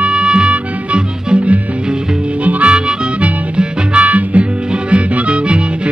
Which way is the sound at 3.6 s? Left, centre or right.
Right.